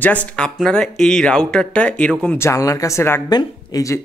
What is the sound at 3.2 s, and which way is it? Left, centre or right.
Speech, left.